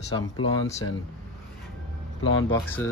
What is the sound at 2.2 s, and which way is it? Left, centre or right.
Speech, left.